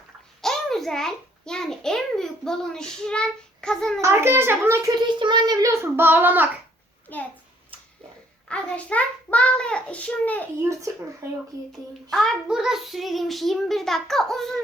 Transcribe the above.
En güzel, yani en büyük balonu şişiren kazanır. Arkadaşlar, buna kötü ihtimal ne biliyorsun? Bağlamak. Evet. Arkadaşlar, bağlı şimdi. Yırtık mı? Ha, yok, değilmiş. Abi burada süreliymiş 21 dakika uzun.